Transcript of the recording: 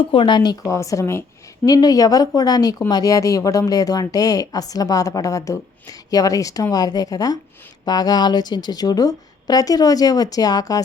కూడా నీకు అవసరమే. నిన్ను ఎవరు కూడా నీకు మర్యాద ఇవ్వడం లేదు అంటే అస్సలు బాధపడవద్దు. ఎవరి ఇష్టం వారిదే కదా. బాగా ఆలోచించి చూడు. ప్రతిరోజే వచ్చే ఆకాశ.